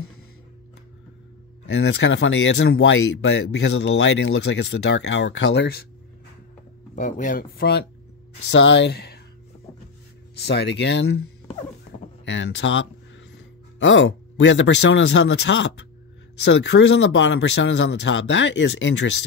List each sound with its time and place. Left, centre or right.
1.7 s speech: left
7.0 s speech: left
8.5 s speech: left
10.3 s speech: left
12.3 s speech: left